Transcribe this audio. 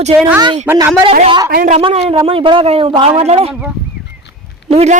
చేయను. మరి నంబర్? ఆయన రమ్మని, ఆయన రమ్మని. ఇప్పటిదాకా ఆయన బాగా మాట్లాడే. నువ్వు ఇట్లా.